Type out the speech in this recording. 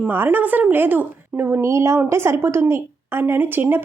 మారనవసరం లేదు, నువ్వు నీలా ఉంటే సరిపోతుంది అన్నాను చిన్న.